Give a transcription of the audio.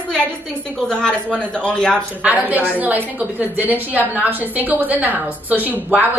I just think Cinco's the hottest one is the only option for I don't think she's gonna like Cinco because didn't she have an option? Cinco was in the house, so why would